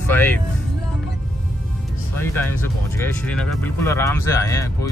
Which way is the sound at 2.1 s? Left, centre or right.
Centre.